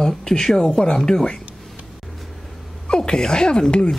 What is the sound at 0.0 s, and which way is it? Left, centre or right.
Speech, centre.